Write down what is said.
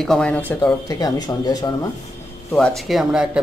কমাইনক্সের তরফ থেকে আমি সঞ্জয় শর্মা। তো আজকে আমরা একটা